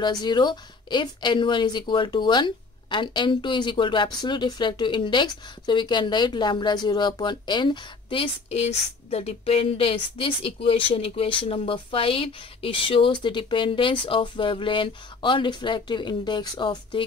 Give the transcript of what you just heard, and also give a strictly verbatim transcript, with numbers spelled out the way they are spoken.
Zero if n one is equal to one and n two is equal to absolute refractive index, so we can write lambda zero upon n. This is the dependence. This equation, equation number five, it shows the dependence of wavelength on refractive index of the